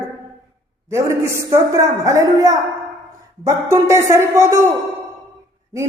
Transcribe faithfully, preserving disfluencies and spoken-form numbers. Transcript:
దేవునికి స్తోత్రం, హల్లెలూయా. భక్తుంటే సరిపోదు. నీ.